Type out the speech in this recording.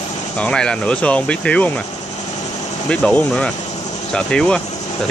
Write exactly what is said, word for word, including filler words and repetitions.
Còn cái này là nửa xô, không biết thiếu không nè, không biết đủ không nữa nè, sợ thiếu á.